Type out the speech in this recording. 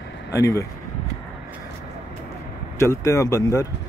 Anyway, चलते हैं अब अंदर।